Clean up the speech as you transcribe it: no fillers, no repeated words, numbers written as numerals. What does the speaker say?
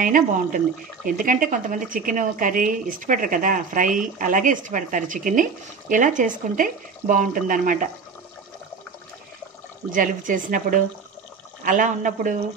అయినా బాగుంటుంది. ఎందుకంటే కొంతమంది చికెన్ కర్రీ ఇష్టపడరు కదా, ఫ్రై అలాగే ఇష్టపడతారు చికెన్ని. ఇలా చేసుకుంటే బాగుంటుంది అనమాట. జలుబు చేసినప్పుడు అలా ఉన్నప్పుడు.